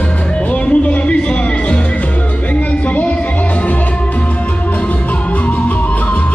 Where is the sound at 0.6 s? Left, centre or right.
Left.